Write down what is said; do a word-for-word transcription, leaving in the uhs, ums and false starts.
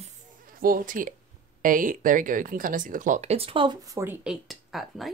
forty-eight. There you go, you can kind of see the clock. It's twelve forty-eight at night.